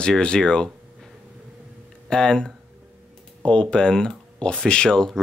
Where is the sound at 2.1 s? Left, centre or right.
Centre.